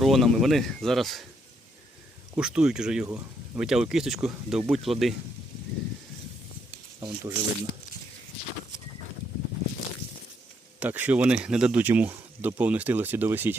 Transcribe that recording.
Гронами. Вони зараз куштують уже його. Витягують кісточку, довбуть плоди. А вон теж видно. Так що вони не дадуть йому до повної стиглості довисіть.